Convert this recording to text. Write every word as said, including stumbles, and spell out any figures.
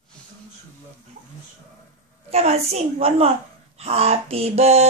Come on, sing one more. Happy birthday.